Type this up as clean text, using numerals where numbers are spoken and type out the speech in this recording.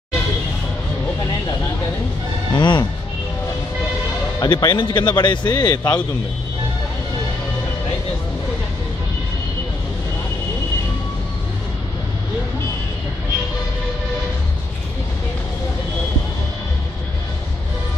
Open అయిందా దానికి? అది పైనుంచి కింద పడేసి తాగుతుంది. ట్రై చేస్తుంది.